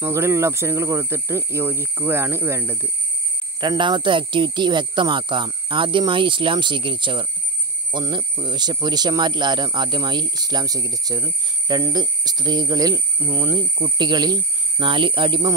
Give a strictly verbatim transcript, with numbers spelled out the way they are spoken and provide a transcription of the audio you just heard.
മുകളിലുള്ള ഓപ്ഷനുകൾ കൊടുത്തിട്ട് യോജിക്കുകയാണ് വേണ്ടത്. രണ്ടാമത്തെ ആക്ടിവിറ്റി വ്യക്തമാക്കാം. ആദ്യമായി ഇസ്ലാം സ്വീകരിച്ചവർ. ഒന്ന്, പുരുഷ പുരുഷന്മാരിൽ ആരം ആദ്യമായി ഇസ്ലാം സ്വീകരിച്ചവർ. രണ്ട്, സ്ത്രീകളിൽ. മൂന്ന്, കുട്ടികളിൽ. നാല്, അടിമ.